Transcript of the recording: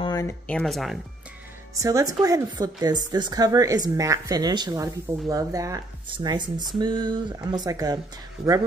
On Amazon. So let's go ahead and flip this. This cover is matte finish. A lot of people love that. It's nice and smooth, almost like a rubber.